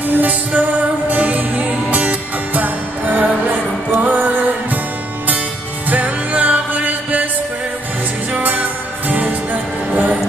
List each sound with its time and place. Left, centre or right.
0.0 s music: right
5.9 s music: right
8.3 s music: right